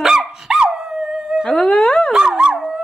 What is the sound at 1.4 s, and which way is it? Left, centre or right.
Music, centre.